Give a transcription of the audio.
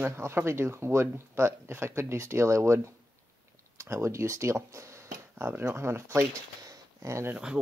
I'll probably do wood, but if I could do steel, I would. I would use steel. But I don't have enough plate, and I don't have a